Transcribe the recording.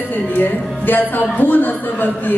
Veselie, viața bună să vă fie.